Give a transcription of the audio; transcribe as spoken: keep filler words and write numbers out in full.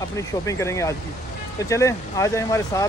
अपनी शॉपिंग करेंगे आज की। तो चलें आ जाए हमारे साथ।